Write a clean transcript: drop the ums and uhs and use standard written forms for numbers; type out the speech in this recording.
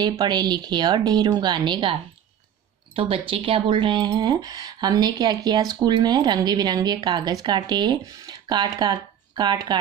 पढ़े लिखे और ढेरों गाने गाए। तो बच्चे क्या बोल रहे हैं, हमने क्या किया स्कूल में, रंग बिरंगे कागज़ काटे, काट काट।